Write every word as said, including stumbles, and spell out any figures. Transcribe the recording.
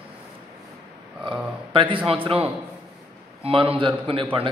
ప్రతి సంవత్సరం మనం జరుపుకునే పండుగ.